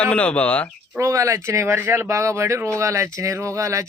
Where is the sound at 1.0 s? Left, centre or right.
Right.